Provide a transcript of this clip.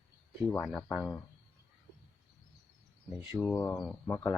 ที่หวานนาปัง ในช่วงมกรา